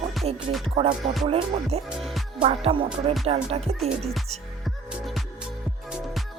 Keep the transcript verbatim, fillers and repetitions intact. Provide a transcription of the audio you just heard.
এই গ্রেট করা পটলের মধ্যে বাটা মটরের ডালটাকে দিয়ে দিচ্ছি।